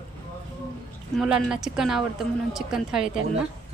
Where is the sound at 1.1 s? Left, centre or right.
Centre.